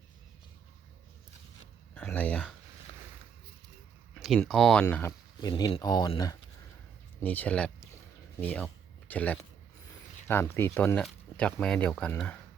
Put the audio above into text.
อะไรอะ หินอ่อนนะครับ เป็นหินอ่อนนะ นี่ฉลับ นี่เอาฉลับ3-4ต้นนะจากแม่เดียวกันนะ